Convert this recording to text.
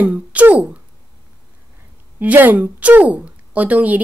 住，忍住. Odong.